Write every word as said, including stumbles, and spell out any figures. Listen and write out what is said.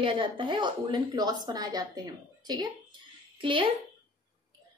लिया जाता है और वुलन क्लॉथ्स बनाए जाते हैं। ठीक है, क्लियर।